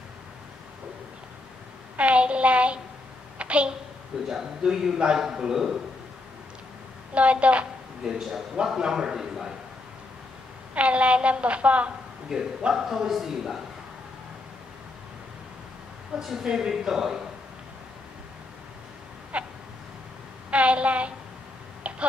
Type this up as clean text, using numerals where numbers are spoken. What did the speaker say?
I like pink. Good job. Do you like blue? No, I don't. Good job. What number do you like? I like number 4. Good. What toys do you like? What's your favorite toy? I like.